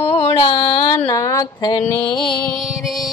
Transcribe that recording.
ભોળાનાથને રે.